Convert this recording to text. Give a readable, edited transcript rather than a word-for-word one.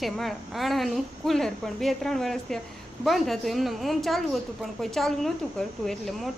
છે આણાનું કુલર, પણ 2-3 વર્ષ ત્યાં બંધ હતું. એમને ઓમ ચાલુ હતું પણ કોઈ ચાલુ નહોતું કરતું, એટલે.